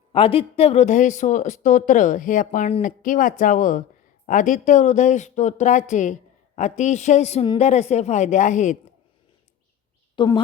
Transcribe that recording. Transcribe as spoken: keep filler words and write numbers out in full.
आदित्य हृदय सो स्तोत्र हे आपण नक्की वाचावं. आदित्य हृदय स्तोत्राचे अतिशय सुंदर असे फायदे आहेत. तुम्हा.